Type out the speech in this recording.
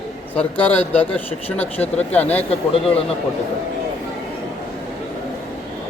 ಸರ್ಕಾರ ಇದ್ದಾಗ ಶಿಕ್ಷಣ ಕ್ಷೇತ್ರಕ್ಕೆ ಅನೇಕ ಕೊಡುಗೆಗಳನ್ನು ಕೊಟ್ಟಿದ್ದಾರೆ.